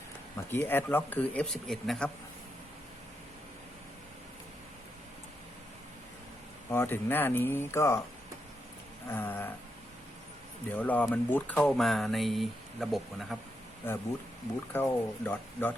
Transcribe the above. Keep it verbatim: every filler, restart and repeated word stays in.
เมื่อกี้ add lock คือ เอฟ สิบเอ็ด นะครับ พอถึงหน้านี้ก็ เดี๋ยวรอมันบูตเข้ามาในระบบก่อนนะครับ boot boot เข้า DOS DOS.